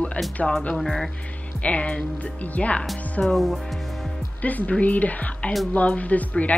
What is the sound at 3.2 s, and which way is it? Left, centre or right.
Speech, centre.